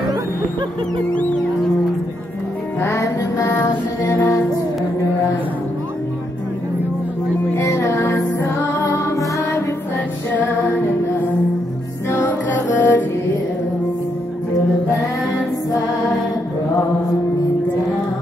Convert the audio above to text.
Climbed a mountain and I turned around, and I saw my reflection in the snow-covered hills till the landslide brought me down.